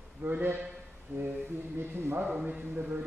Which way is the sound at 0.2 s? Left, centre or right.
Right.